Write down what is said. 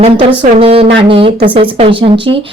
नंतर सोने, नाणे तसेच पैशांची.